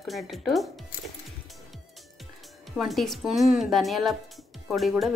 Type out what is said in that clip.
కునేటట్టు 1 tea spoon ధనియాల పొడి కూడా.